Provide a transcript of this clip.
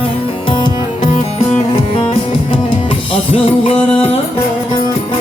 Atın kara.